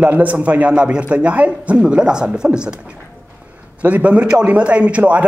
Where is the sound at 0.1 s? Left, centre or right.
Right.